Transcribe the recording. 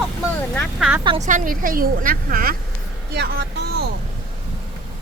60,000นะคะ ฟังก์ชันวิทยุนะคะ เกียร์ออโต้